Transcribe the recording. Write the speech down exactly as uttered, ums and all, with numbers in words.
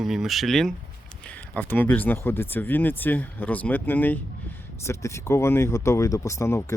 Michelin. Автомобіль знаходиться в Вінниці, розмитнений, сертифікований, готовий до постановки.